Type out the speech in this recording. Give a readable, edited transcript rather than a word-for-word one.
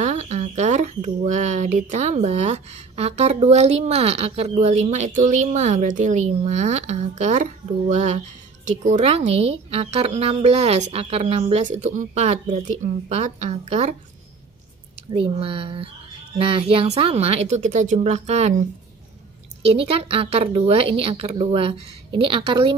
Akar 2 ditambah akar 25. Akar 25 itu 5, berarti 5 akar 2. Dikurangi akar 16. Akar 16 itu 4, berarti 4 akar 5. Nah, yang sama itu kita jumlahkan. Ini kan akar 2, ini akar 2. Ini akar 5.